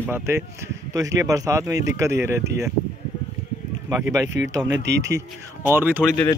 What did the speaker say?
पाते, तो इसलिए बरसात में ये दिक्कत ये रहती है। बाकी भाई फीड तो हमने दी थी और भी थोड़ी दे देते।